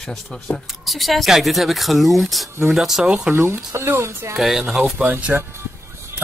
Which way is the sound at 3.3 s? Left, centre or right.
Right.